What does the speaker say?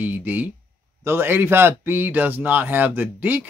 Though the 85B does not have the D